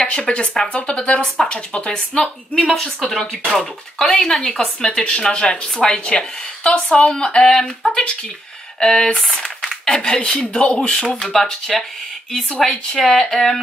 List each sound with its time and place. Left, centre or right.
0.0 s speech: centre
1.2 s speech: centre
1.5 s speech: left
2.6 s speech: centre
9.3 s a sound: centre
9.9 s speech: centre